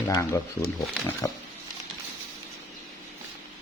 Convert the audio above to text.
ล่างก็06นะครับ